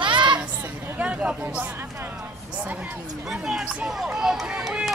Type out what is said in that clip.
I was gonna say to her, there's 17 rooms.